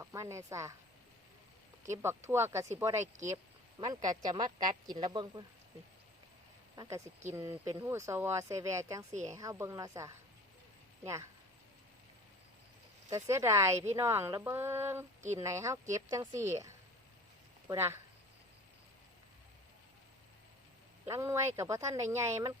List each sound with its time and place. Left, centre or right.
0.0 s a woman's voice: centre
1.9 s a woman's voice: centre
6.7 s a woman's voice: centre
13.1 s a woman's voice: centre
17.7 s a woman's voice: centre
21.0 s a woman's voice: centre